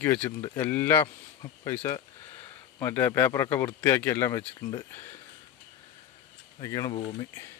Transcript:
വെച്ചിട്ടുണ്ട്. എല്ലാം പൈസ മറ്റേ പേപ്പറൊക്കെ വൃത്തിയാക്കി എല്ലാം വെച്ചിട്ടുണ്ട്. അതൊക്കെയാണ് ഭൂമി.